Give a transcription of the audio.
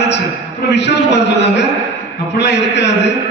நினைச்சேன். அப்புறம் விஸ்வாஸ் சொன்னாங்க, அப்படிலாம் இருக்காது.